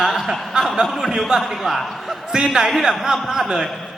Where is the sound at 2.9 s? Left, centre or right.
Centre.